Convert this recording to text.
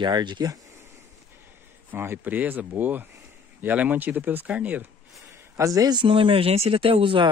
Yard aqui, ó. Uma represa boa. E ela é mantida pelos carneiros. Às vezes, numa emergência, ele até usa.